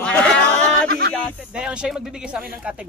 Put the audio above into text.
Ah, bigat. Dayon, siya yung magbibigay sa amin ng category.